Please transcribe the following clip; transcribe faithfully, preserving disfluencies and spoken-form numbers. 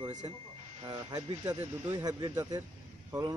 করেছেন। হাইব্রিড জাতের, দুটোই হাইব্রিড জাতের ফলন।